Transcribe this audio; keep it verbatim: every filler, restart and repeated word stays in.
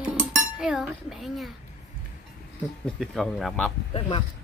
Hello các bạn nha. Con là mập. Rất mập.